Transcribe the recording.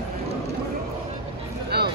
Oh.